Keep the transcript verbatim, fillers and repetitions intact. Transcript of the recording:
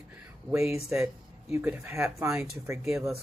Ways that you could have find to forgive us.